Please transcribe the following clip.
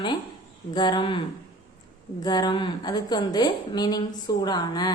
கரம், கரம் அதுக்கு வந்து மீனிங் சூடான.